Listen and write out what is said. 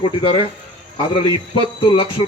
ಕೊಟ್ಟಿದ್ದಾರೆ. ಅದರಲ್ಲಿ 20 ಲಕ್ಷ.